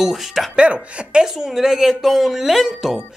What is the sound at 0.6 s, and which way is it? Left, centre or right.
Speech, right.